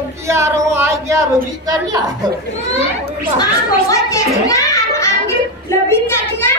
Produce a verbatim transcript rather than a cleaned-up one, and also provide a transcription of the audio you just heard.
ᱟᱨᱦᱚᱸ ᱟᱡ ᱜᱮ ᱨᱩᱜᱤ ᱠᱟᱱ ᱜᱮᱭᱟ। ᱟᱢ ᱜᱚᱜᱚ ᱪᱮᱫ ᱛᱤᱧᱟ ᱟᱨ ᱟᱢ ᱜᱮ ᱞᱟᱹᱵᱤᱫ ᱠᱟᱜ ᱛᱤᱧᱟ।